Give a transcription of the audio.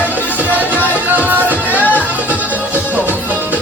Güzel yaylalar.